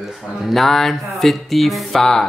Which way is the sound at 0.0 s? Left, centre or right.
Centre.